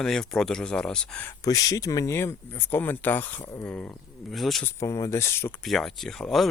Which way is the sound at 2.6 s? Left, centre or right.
Left.